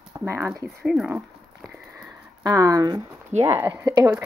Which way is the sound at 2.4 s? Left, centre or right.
Right.